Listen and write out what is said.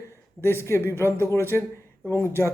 দেশকে বিভ্রান্ত করেছেন এবং।